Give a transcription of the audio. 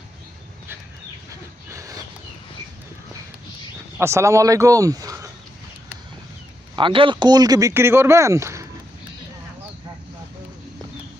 আসসালামু আলাইকুম আঙ্কেল, কুল কি বিক্রি করবেন?